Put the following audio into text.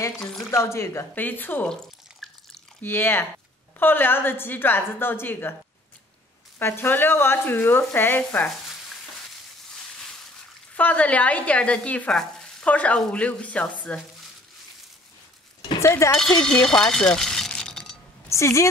盐栀子倒进个，白醋、盐、泡凉的鸡爪子倒进个，把调料往均匀翻一翻，放在凉一点的地方泡上5、6个小时。再加脆皮花生，洗净。